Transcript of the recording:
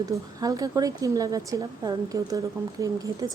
শুধু হালকা করে ক্রিম লাগাচ্ছিলাম, কারণ কেউ তো এরকম ক্রিম খেতে।